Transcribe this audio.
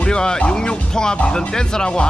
우리가 66 통합 리듬 댄스라고.